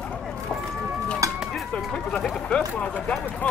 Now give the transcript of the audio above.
Did it so quick because I hit the first one. I was like, that was.